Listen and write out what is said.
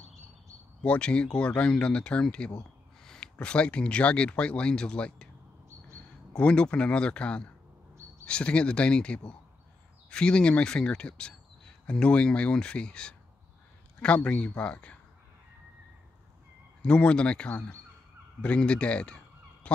Watching it go around on the turntable, reflecting jagged white lines of light. Go and open another can, sitting at the dining table, feeling in my fingertips and knowing my own face. I can't bring you back. No more than I can bring the dead.